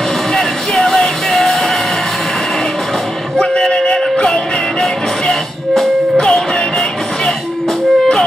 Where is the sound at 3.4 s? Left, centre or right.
Centre.